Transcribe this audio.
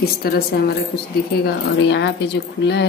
इस तरह से हमारा कुछ दिखेगा। और यहाँ पे जो खुला है।